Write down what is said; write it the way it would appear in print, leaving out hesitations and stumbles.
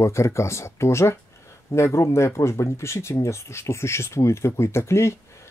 Каркаса тоже. У меня огромная просьба, не пишите мне, что существует какой-то клей.